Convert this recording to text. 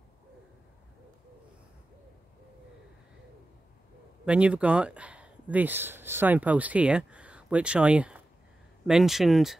Then you've got this signpost here, which I mentioned.